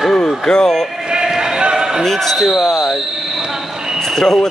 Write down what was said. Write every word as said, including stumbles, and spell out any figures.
Ooh, girl needs to uh, throw with.